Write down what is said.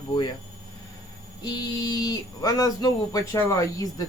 Боя. І вона знову почала їздити.